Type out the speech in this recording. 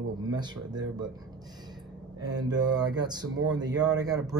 A little mess right there, but and I got some more in the yard. I got to bring.